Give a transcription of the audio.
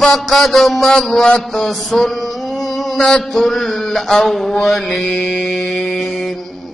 فقد مضت سنة الأولين۔